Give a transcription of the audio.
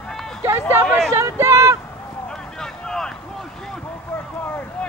Go Selma, shut it down!